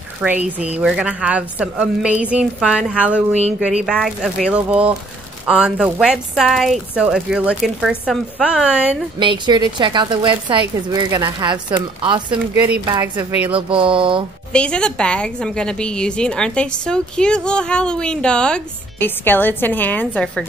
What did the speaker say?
Crazy. We're gonna have some amazing fun Halloween goodie bags available on the website. So if you're looking for some fun, make sure to check out the website because we're gonna have some awesome goodie bags available. These are the bags I'm gonna be using. Aren't they so cute, little Halloween dogs? These skeleton hands are for